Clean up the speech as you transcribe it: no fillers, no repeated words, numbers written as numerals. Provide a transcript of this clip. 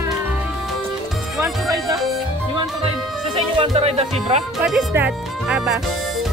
You want to ride the? You want to ride? Sisi, you want to ride the zebra? What is that, Aba?